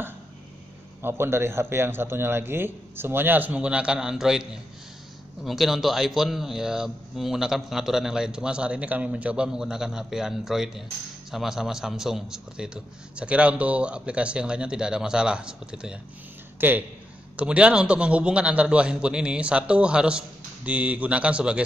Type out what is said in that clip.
Maupun dari HP yang satunya lagi, semuanya harus menggunakan Android-nya. Mungkin untuk iPhone ya menggunakan pengaturan yang lain. Cuma saat ini kami mencoba menggunakan HP Android-nya, sama-sama Samsung seperti itu. Saya kira untuk aplikasi yang lainnya tidak ada masalah seperti itu ya. Oke, kemudian untuk menghubungkan antara dua handphone ini, satu harus digunakan sebagai